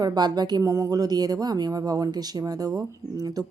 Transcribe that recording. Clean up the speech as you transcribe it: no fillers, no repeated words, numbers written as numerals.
বাদ বাকি মোমোগুলো দিয়ে দেবো, আমি আমার ভগবানকে সেবা দেবো। তো।